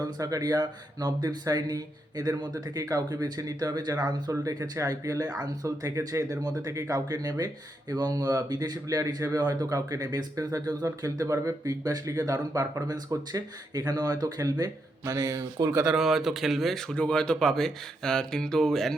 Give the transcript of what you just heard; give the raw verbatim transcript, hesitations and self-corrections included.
সাকারিয়া, নবদীপ সাইনি, এদের মধ্যে থেকেই কাউকে বেছে নিতে হবে যারা আনসোল্ড রেখেছে, আইপিএলে আনসোল্ড থেকেছে, এদের মধ্যে থেকেই কাউকে নেবে এবং বিদেশি প্লেয়ার হিসেবে হয়তো কাউকে নেবে। স্পেন্সার জনসন খেলতে পারবে, বিগ ব্যাশ লিগে দারুণ পারফরমেন্স করছে, এখানেও হয়তো খেলবে, মানে কলকাতারও হয়তো খেলবে, সুযোগ হয়তো পাবে, কিন্তু।